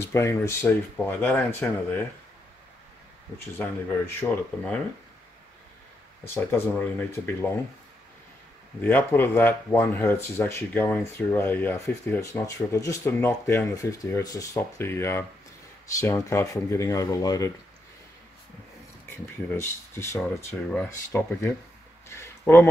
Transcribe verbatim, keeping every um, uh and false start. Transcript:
Is being received by that antenna there, which is only very short at the moment. So it doesn't really need to be long. The output of that one hertz is actually going through a uh, fifty hertz notch filter just to knock down the fifty hertz to stop the uh, sound card from getting overloaded. Computer's decided to uh, stop again. What I